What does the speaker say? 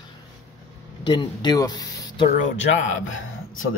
Didn't do a thorough job. So